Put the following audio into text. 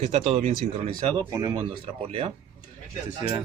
Está todo bien sincronizado, ponemos nuestra polea.